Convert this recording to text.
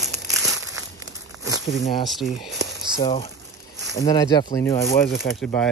It's pretty nasty. So, and then I definitely knew I was affected by